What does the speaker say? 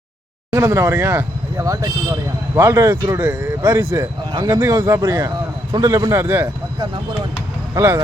எங்கேருந்து வரீங்க? ஐயா, வால்டாக்ஸ் வரீங்க. Wall tax road, Paris. அங்கேருந்து இங்கே வந்து சாப்பிட்றீங்க. சுண்டல் எப்படின்னா இருக்குது? பக்கா நம்பர் 1. நல்லா.